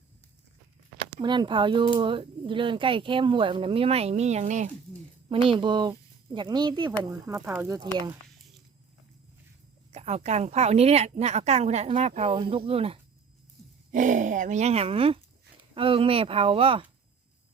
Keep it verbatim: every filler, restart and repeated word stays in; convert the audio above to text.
มื้อนั้นเผาอยู่อยู่เลินใกล้แคมห้วยมันน่ะมีไหมมีหยังแน่ มื้อนี้บ่อยากมีที่เพิ่นมาเผาอยู่เทียง ก็เอากลางเผานี่เนี่ยนะเอากลางพุ่นน่ะมาเผาลุกอยู่นะ เอ๊ะมันยังหำ เอาแม่เผาบ่